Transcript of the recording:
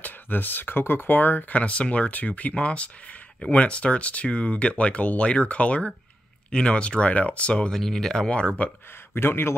This coco coir, kind of similar to peat moss, when it starts to get like a lighter color, you know it's dried out, so then you need to add water. But we don't need a